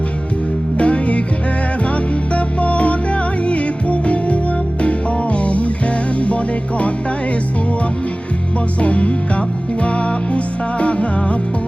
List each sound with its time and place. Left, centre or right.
0.8 s music: left
8.8 s music: left